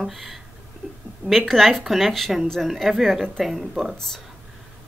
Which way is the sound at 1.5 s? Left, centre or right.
Centre.